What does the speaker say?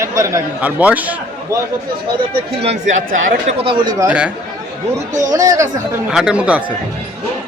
একবারে না কিন্তু। আর বয়স? বয়স হচ্ছে 6 দাঁতে খিল ভাঙছে। আচ্ছা, আরেকটা কথা বলি ভাই। হ্যাঁ। গরু তো অনেক আছে হাটের মধ্যে। হাটের মধ্যে আছে।